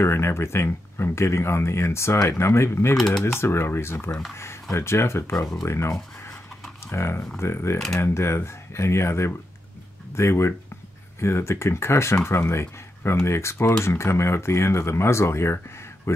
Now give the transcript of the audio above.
And everything from getting on the inside. Now maybe that is the real reason for him. Jeff would probably know. And yeah, they would, you know, the concussion from the explosion coming out the end of the muzzle here would